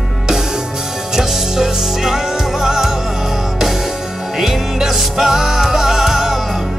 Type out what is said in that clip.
Často snívám, jinde spávám.